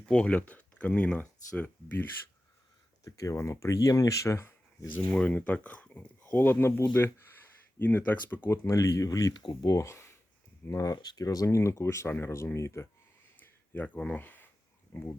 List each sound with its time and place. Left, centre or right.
0.0 s speech: centre
3.0 s speech: left
5.1 s speech: centre; by 7.3 s left
7.8 s speech: left
9.7 s speech: left
10.9 s speech: left
13.7 s speech: left